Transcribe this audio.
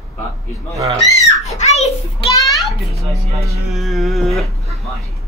But his most Are you scared? Cricket Association and the mighty.